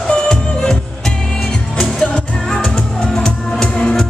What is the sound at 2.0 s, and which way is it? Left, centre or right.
Music, left.